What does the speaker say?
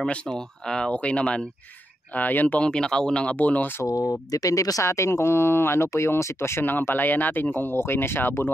No, okay naman. Yun po ang pinakaunang abono. So depende po sa atin kung ano po yung sitwasyon ng ampalaya natin, kung okay na siya abono.